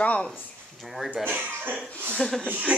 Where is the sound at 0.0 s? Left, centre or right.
Left.